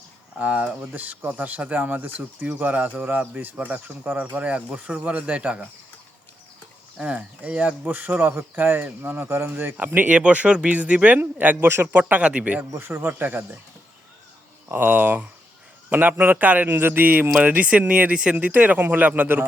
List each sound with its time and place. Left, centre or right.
0.3 s speech: right
7.0 s speech: centre
7.9 s speech: right
12.7 s speech: right
13.0 s speech: right
14.7 s speech: right